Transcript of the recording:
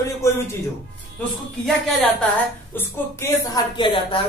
कोई भी चीज हो तो उसको किया क्या जाता है, उसको केस हार्ड किया जाता है।